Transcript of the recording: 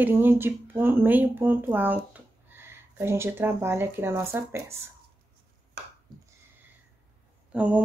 De meio ponto alto que a gente trabalha aqui na nossa peça. Então,